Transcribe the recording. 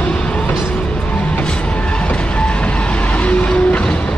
(no speech)